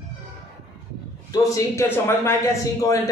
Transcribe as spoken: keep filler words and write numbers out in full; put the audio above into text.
तो सिंक के समझ में आ गया, सिंक और।